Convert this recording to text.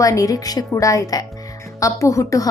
ನಿರೀಕ್ಷೆ ಕೂಡ ಇದೆ. ಅಪ್ಪು ಹುಟ್ಟು.